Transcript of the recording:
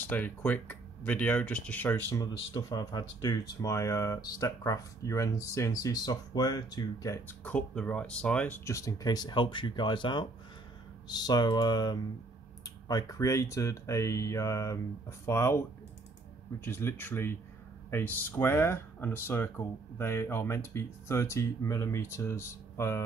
Just a quick video just to show some of the stuff I've had to do to my Stepcraft UNCNC software to get cut the right size, just in case it helps you guys out. So I created a file which is literally a square and a circle. They are meant to be 30 millimeters.